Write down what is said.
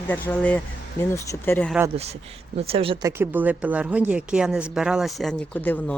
Видержали мінус 4 градуси. Ну, це вже такі були пеларгонії, які я не збиралася нікуди вносити.